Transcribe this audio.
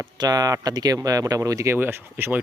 7টা 8টার দিকে মোটামুটি ওইদিকে ওই সময়।